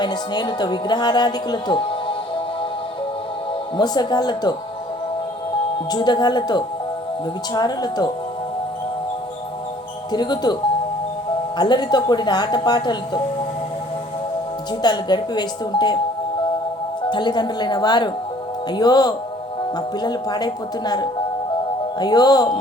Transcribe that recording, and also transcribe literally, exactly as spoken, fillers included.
స్నేహితులతో, విగ్రహారాధికులతో, మోసగాళ్లతో, జూదగాళ్లతో, వ్యభిచారులతో తిరుగుతూ, అల్లరితో కూడిన ఆటపాటలతో జీవితాలు గడిపి వేస్తూ ఉంటే, తల్లిదండ్రులైన వారు, అయ్యో మా పిల్లలు పాడైపోతున్నారు, అయ్యో.